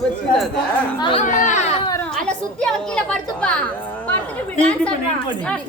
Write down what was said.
ஆமா, அதுல சுத்தி அவன் கீழ படுத்துப்பான். படுத்துட்டு இப்படி டான்ஸ் ஆடுவான்.